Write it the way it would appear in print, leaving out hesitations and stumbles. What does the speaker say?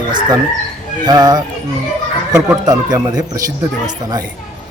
देवस्थान ह्या अक्कलकोट तालुक्यामध्ये प्रसिद्ध देवस्थान आहे.